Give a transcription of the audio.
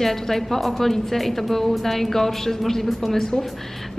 Tutaj po okolicy i to był najgorszy z możliwych pomysłów.